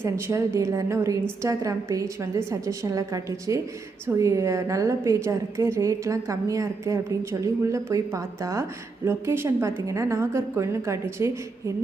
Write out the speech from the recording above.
Essential டீலர்னு ஒரு Instagram page வந்து சஜஷனில் காட்டுச்சு. So நல்ல பேஜாக இருக்குது, ரேட்லாம் கம்மியாக இருக்குது அப்படின்னு சொல்லி உள்ளே போய் பார்த்தா லொக்கேஷன் பார்த்திங்கன்னா நாகர்கோயில்னு காட்டுச்சு. என்ன.